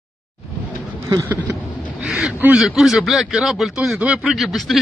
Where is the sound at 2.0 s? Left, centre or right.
Centre.